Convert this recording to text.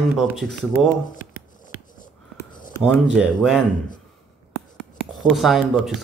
법칙 쓰고 언제 when 코사인 법칙.